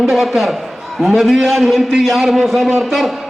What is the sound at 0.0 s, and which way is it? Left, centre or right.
A man's voice, centre.